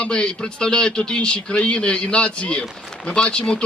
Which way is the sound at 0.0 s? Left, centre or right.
Centre.